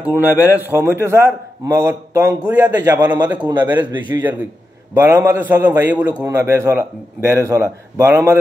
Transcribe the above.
Korona vairas hom óito sar, mogor Tong Koriya de Japanor mazé korona vairas beci ói zargói. Bormar mazé sózon faiyé bóle korona vairas ola. Bormar mazé.